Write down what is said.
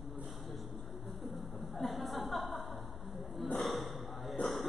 아, 예.